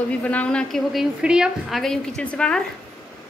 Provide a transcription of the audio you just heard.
अभी बना उना के हो गई हूँ फ्री, अब आ गई हूँ किचन से बाहर।